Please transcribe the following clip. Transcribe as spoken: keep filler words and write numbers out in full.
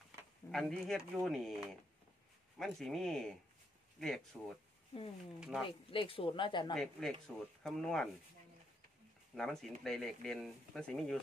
อันที่เฮ็ดอยู่นี่ มันสิมีเลขสูตร อืม เนาะ เลขเลขสูตรเนาะอาจารย์เนาะ เลขเลขสูตรคำนวณนะมันสิได้เลขเด่นมันสิมีอยู่